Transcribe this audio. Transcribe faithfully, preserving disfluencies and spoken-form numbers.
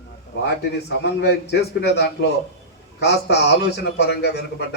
వాటిని సమన్వయం చేసుకునే దాంట్లో కాస్త ఆలోచన పరంగా వెనుకబడ్డ.